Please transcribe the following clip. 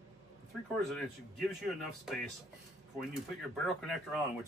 3/4 of an inch gives you enough space for when you put your barrel connector on, which